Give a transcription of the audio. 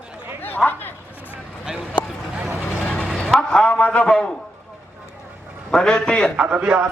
हा माझा भाऊ, भले ती आता बी.